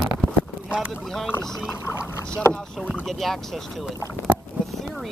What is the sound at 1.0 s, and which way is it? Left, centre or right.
Speech, centre.